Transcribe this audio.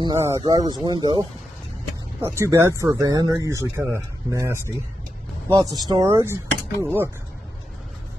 Driver's window. Not too bad for a van. They're usually kind of nasty. Lots of storage. Ooh, look.